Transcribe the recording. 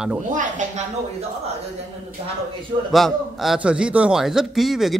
Nội. Ngoại thành Hà Nội thì rõ rồi, Hà Nội ngày xưa là Vâng, sở dĩ tôi hỏi rất kỹ về cái.